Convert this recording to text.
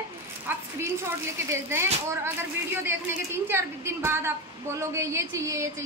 आप स्क्रीनशॉट लेके भेज दें। और अगर वीडियो देखने के 3-4 दिन बाद आप बोलोगे ये चाहिए ये चाहिए।